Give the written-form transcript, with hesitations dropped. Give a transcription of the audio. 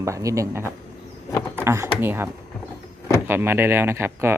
บากนิดนึงนะครับ อ่ะนี่ครับ ถอดมาได้แล้วนะครับ ก็